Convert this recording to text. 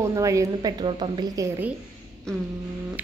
പോകുന്ന വഴിയൊന്ന് പെട്രോൾ പമ്പിൽ കയറി.